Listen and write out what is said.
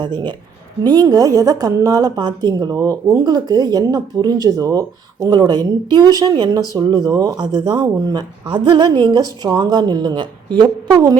நீங்கள் எதை கண்ணால் பார்த்தீங்களோ, உங்களுக்கு என்ன புரிஞ்சுதோ, உங்களோட இன்ட்யூஷன் என்ன சொல்லுதோ அதுதான் உண்மை. அதில் நீங்கள் ஸ்ட்ராங்காக நில்லுங்க எப்பவுமே.